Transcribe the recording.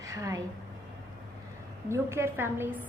Hi. Nuclear families.